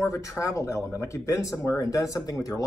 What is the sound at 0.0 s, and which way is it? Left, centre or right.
Speech, left.